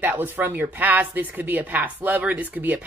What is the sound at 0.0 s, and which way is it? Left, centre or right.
Speech, right.